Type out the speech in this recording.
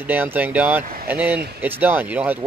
The damn thing done, and then it's done. You don't have to